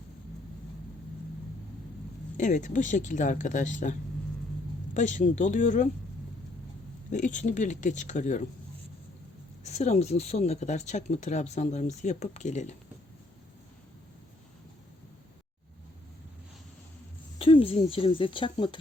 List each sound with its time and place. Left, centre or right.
2.4 s speech: left
4.9 s speech: left
7.1 s speech: left
9.6 s speech: left
17.3 s a woman's voice: left